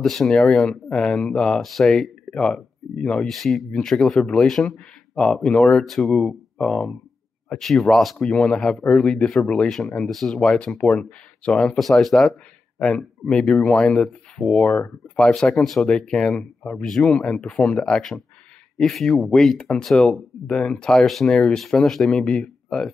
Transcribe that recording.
The scenario and say, you see ventricular fibrillation. In order to achieve ROSC, you want to have early defibrillation, and this is why it's important. So I emphasize that and maybe rewind it for 5 seconds so they can resume and perform the action. If you wait until the entire scenario is finished, they may be